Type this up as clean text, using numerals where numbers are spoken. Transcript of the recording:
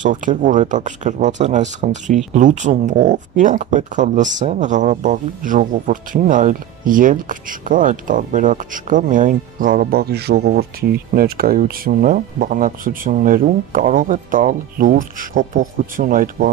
Ովքեր որ հետաքրքրված են այս խնդրի լուծումով, իրանք պետք է լսեն Ղարաբաղի ժողովրդին, այլ ելք չկա, այլ տարբերակ չկա, միայն Ղարաբաղի ժողովրդի ներկայությունը բանակցություններում կարող է տալ լուրջ փոփոխություն այդ։